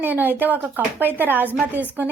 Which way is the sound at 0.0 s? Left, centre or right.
Right.